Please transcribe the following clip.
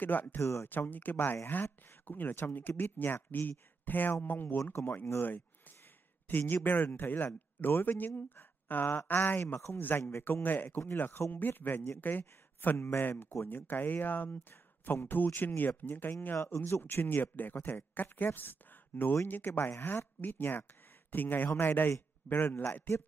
cái đoạn thừa trong những cái bài hát cũng như là trong những cái beat nhạc đi theo mong muốn của mọi người. Thì như Baron thấy là đối với những ai mà không rành về công nghệ cũng như là không biết về những cái phần mềm của những cái phòng thu chuyên nghiệp, những cái ứng dụng chuyên nghiệp để có thể cắt ghép nối những cái bài hát, beat nhạc, thì ngày hôm nay đây Baron lại tiếp.